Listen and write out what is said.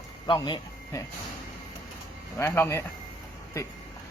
ร่องนี้นี่ เห็นไหมร่องนี้ ติด